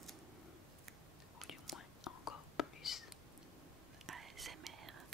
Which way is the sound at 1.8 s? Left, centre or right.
Left.